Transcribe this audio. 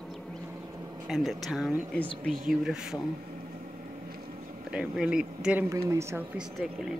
And the town is beautiful. But I really didn't bring my selfie stick and I